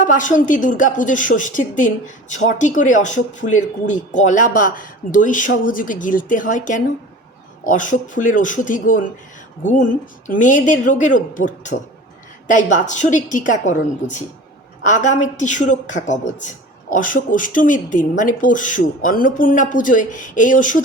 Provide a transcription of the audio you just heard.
বাসন্তী দুর্গাপুজোর ষষ্ঠীর দিন 6টি করে অশোক ফুলের কুঁড়ি কলা বা দই সহযোগে গিলতে হয় কেন? অশোক ফুলের ওষুধি গুণ মেয়েদের রোগের অভ্যর্থ, তাই বাৎসরিক টিকাকরণ বুঝি আগাম একটি সুরক্ষা কবচ। অশোক অষ্টমীর দিন মানে পরশু অন্নপূর্ণা পুজোয় এই ওষুধ।